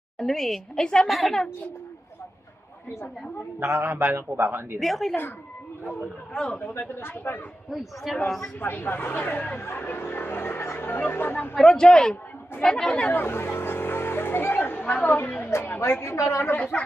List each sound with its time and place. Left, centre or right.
0.2 s a woman's voice: centre
1.0 s a man's voice: centre
3.5 s a man's voice: right
4.7 s a man's voice: centre
6.3 s a woman's voice: centre
6.8 s speech: left
7.7 s a man's voice: centre
8.5 s speech: left
11.5 s a woman's voice: centre
13.1 s vehicle: left
14.9 s a woman's voice: left
15.8 s a woman's voice: left
16.7 s speech: centre